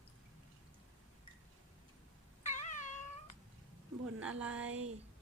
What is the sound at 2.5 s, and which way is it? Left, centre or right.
Cat, left.